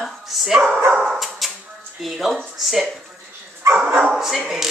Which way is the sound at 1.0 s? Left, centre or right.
Centre.